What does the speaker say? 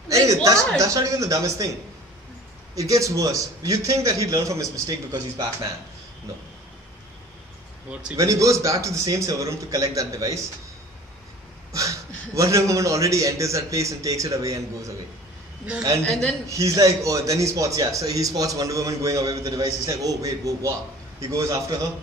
Anyway, that's not even the dumbest thing. It gets worse. You think that he learned from his mistake because he's Batman. No. When he goes back to the same server room to collect that device, Wonder Woman already enters that place and takes it away and goes away. No, and then he's like, oh, then he spots, yeah, so he spots Wonder Woman going away with the device. He's like, oh, wait, whoa, what? He goes after her.